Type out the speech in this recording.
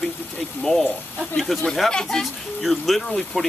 to take more. Because what happens is you're literally putting